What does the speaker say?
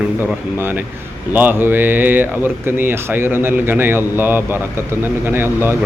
റഹ്മാനെ. അള്ളാഹുവേ, അവർക്ക് നീ ഖൈർ നൽകണേ അല്ലാ, ബറക്കത്ത് നൽകണേ അല്ലാ.